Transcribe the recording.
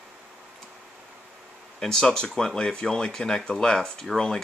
And subsequently, if you only connect the left, you're only